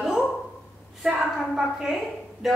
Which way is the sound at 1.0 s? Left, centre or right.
Centre.